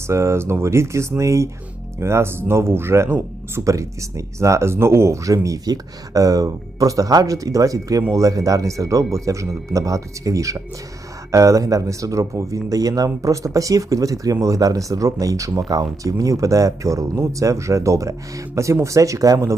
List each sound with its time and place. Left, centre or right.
0.1 s speech: right
3.6 s speech: right